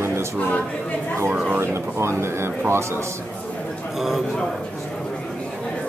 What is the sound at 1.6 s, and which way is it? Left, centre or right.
Speech, right.